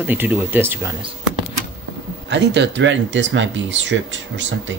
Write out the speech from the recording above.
Nothing to do with this, to be honest. I think the thread in this might be stripped or something.